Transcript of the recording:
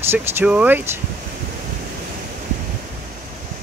6208.